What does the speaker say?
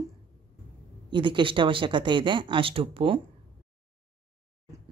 ಇದಕ್ಕೆ ಎಷ್ಟು ಅವಶ್ಯಕತೆ ಇದೆ ಅಷ್ಟು ಉಪ್ಪು.